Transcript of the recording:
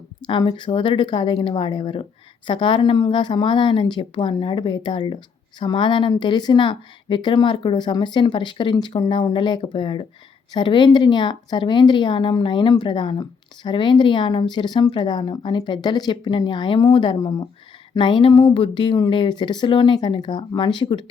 ఆమెకు సోదరుడు కాదగిన వాడెవరు? సకారణంగా సమాధానం చెప్పు అన్నాడు బేతాళుడు. సమాధానం తెలిసిన విక్రమార్కుడు సమస్యను పరిష్కరించకుండా ఉండలేకపోయాడు. సర్వేంద్రియాణం నయనం ప్రధానం, సర్వేంద్రియాణం శిరసం ప్రధానం అని పెద్దలు చెప్పిన న్యాయమూ ధర్మము. నయనము బుద్ధి ఉండేవి శిరస్సులోనే కనుక మనిషి.